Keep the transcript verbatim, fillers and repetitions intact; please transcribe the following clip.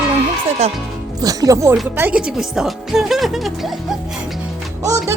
힘세다. 여보 얼굴 빨개지고 있어. 어, 내.